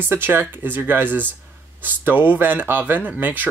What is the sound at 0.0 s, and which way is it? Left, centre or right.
Speech, right.